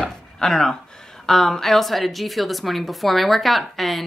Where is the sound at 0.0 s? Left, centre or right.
Centre.